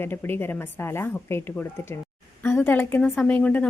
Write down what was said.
പൊടി, ഗരം മസാല ഒക്കെ ഇട്ട് കൊടുത്തിട്ടുണ്ട്. അത് തിളയ്ക്കുന്ന സമയം കൊണ്ട്.